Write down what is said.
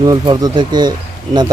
তৃণমূল পর্যায় থেকে নেতা।